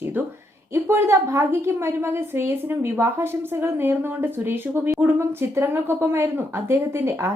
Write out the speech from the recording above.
ചെയ്തു. ഇപ്പോഴിതാ ഭാഗ്യയ്ക്കും മരുമകൻ ശ്രേയസിനും വിവാഹാശംസകൾ നേർന്നുകൊണ്ട് സുരേഷ് ഗോപി കുടുംബം ചിത്രങ്ങൾക്കൊപ്പമായിരുന്നു അദ്ദേഹത്തിന്റെ.